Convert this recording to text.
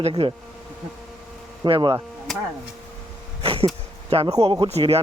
จังคือ แม่นบ่ล่ะ จ้างแมคโครมาขุดขี้กระเดือน